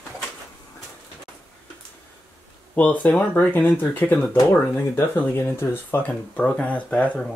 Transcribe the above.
Well, if they weren't breaking in through kicking the door, and they could definitely get into this fucking broken ass bathroom.